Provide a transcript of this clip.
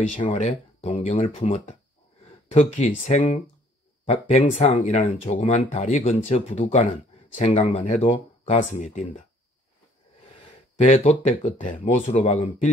생활에 동경을 품었다. 특히 뱅상이라는 조그만 다리 근처 부둣가는 생각만 해도 가슴이 뛴다. 배 돛대 끝에 못으로 박은